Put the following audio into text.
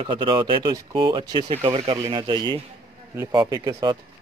खतरा होता है, तो इसको अच्छे से कवर कर लेना चाहिए लिफाफे के साथ।